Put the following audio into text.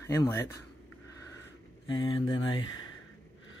inlet, and then I